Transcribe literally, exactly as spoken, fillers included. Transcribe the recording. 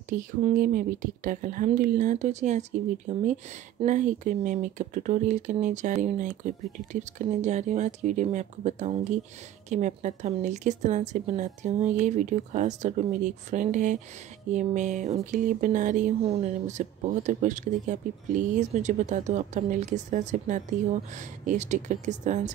ठीक होंगे। मैं भी ठीक ठाक अल्हम्दुलिल्लाह। तो जी आज की वीडियो में ना ही कोई मैं मेकअप ट्यूटोरियल करने जा रही हूँ, ना ही कोई ब्यूटी टिप्स करने जा रही हूँ। आज की वीडियो में आपको बताऊंगी कि मैं अपना थंबनेल किस तरह से बनाती हूँ। ये वीडियो ख़ास तौर पर मेरी एक फ़्रेंड है, ये मैं उनके लिए बना रही हूँ। उन्होंने मुझसे बहुत रिक्वेस्ट की थी कि आप ही प्लीज़ मुझे बता दो आप थंबनेल किस तरह से बनाती हो, ये स्टिकर किस तरह से।